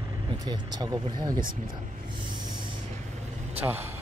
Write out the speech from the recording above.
이렇게 작업을 해야겠습니다. 자.